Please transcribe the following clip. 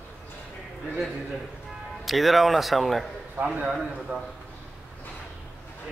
इधर आओ ना सामने। सामने आओ ना, ये बताओ।